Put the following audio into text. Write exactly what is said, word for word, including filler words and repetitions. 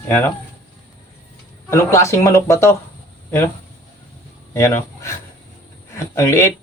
Ayan o. Anong klaseng manok ba to? Ayan o. Ayan o. Ang liit.